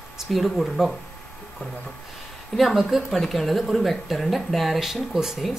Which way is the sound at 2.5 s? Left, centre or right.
Centre.